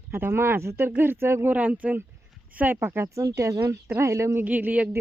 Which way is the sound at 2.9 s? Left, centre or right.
Right.